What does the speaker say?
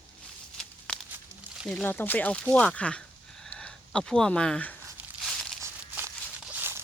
เดี๋ยวเราต้องไปเอาพั่วค่ะ เอาพั่วมา